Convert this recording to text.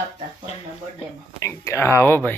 આપતા પરમના બર્થડેમાં. હા હો ભાઈ.